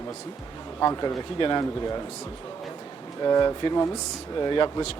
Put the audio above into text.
Firmasının Ankara'daki genel müdür yardımcısı. Firmamız yaklaşık